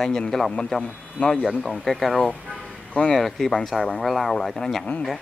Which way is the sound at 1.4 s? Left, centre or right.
Centre.